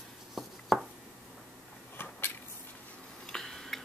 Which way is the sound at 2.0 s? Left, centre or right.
Left.